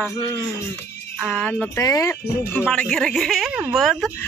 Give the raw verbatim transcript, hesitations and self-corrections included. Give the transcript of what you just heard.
ᱟᱨ ᱱᱚᱛᱮ ᱵᱟᱲᱜᱮ ᱨᱮᱜᱮ ᱵᱟᱹᱫ।